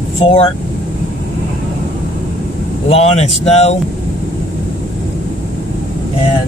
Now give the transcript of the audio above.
Fort Lawn and Snow. And